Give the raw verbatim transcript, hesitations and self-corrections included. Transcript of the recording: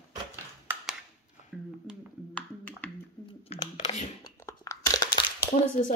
What is this?